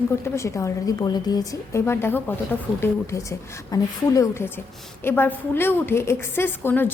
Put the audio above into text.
করতে হবে সেটা অলরেডি বলে দিয়েছি। এবার দেখো কতটা ফুটে উঠেছে, মানে ফুলে উঠেছে। এবার ফুলে উঠে এক্সেস কোনো